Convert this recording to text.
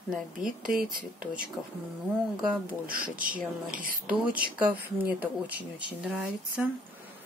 Набитый, цветочков много, больше, чем листочков. Мне это очень-очень нравится.